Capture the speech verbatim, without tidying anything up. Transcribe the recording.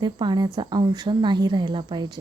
पाण्याचा अंश नाही राहिला पाहिजे.